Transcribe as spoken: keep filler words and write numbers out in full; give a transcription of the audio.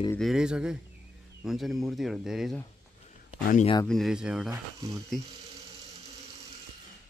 धेरै छ कि हुन्छ नि, मूर्तिहरू धेरै छ। अनि यहाँ पनि रहेछ एउटा मूर्ति।